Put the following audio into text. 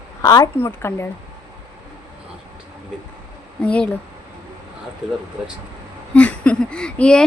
Heart ಮುಟ್ಕೊಂಡು ಹೇಳು. ಇಲ್ಲಿ. ಹೇಳು. ಹಾರ್ಟ್ ರುದ್ರಾಕ್ಷಿ. ಏ.